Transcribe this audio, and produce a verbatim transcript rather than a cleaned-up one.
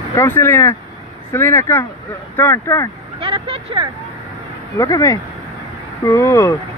Come, Selena. Selena, come. Turn, turn. Get a picture. Look at me. Cool.